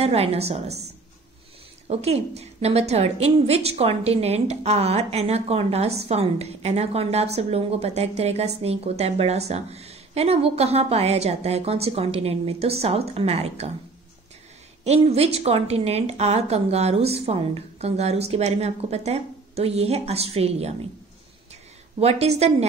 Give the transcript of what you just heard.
Rhinoceros. Okay, number third, in which continent are anacondas found? Anaconda आप सब लोगों को पता है एक तरह का स्नेक होता है बड़ा सा, है ना, वो कहाँ पाया जाता है, कौन से कॉन्टिनेंट में? तो South America. In which continent are kangaroos found? Kangaroos के बारे में आपको पता है, तो ये है ऑस्ट्रेलिया में। What is the